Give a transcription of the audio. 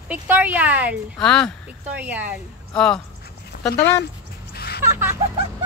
Pictorial. Ah. Pictorial. Oh. Tantanan.